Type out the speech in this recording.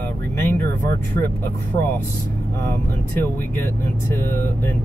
Remainder of our trip across until we get into